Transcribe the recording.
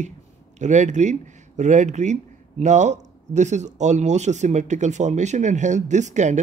Red, green, red, green. Now this is almost a symmetrical formation, and hence this candle